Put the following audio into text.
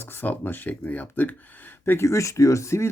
Kısaltma şeklinde yaptık. Peki 3 diyor, sivil.